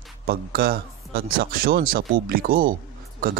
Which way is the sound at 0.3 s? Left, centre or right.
Right.